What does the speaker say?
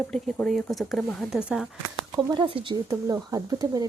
ఇప్పటికీ కూడా ఈ యొక్క శుక్ర మహాదశ కుంభరాశి జీవితంలో అద్భుతమైన.